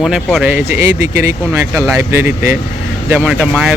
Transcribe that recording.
মনে পড়ে এই যে এই দিকেরই কোনো একটা লাইব্রেরিতে, যেমন এটা মায়ের।